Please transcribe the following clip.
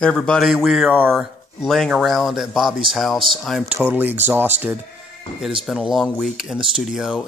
Hey everybody, we are laying around at Bobby's house. I am totally exhausted. It has been a long week in the studio.